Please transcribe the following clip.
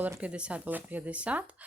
Долар 50, долар 50.